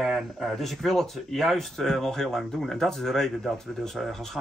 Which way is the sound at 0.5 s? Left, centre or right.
Centre.